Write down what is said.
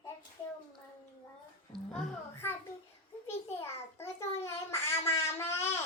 โอ้โหค่ะพี่เสือตัวไหนมามาแม่